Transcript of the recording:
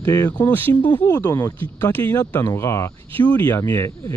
で、この新聞報道のきっかけになったのが、ヒューリア三重、